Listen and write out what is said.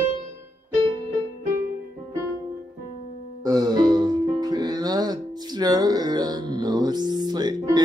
Peanuts.